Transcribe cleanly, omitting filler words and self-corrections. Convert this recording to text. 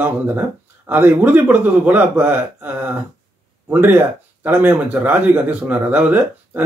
வந்தன. அதை உறுதிப்படுத்துவது போல அப்போ ஒன்றிய தலைமை அமைச்சர் ராஜீவ்காந்தி சொன்னார். அதாவது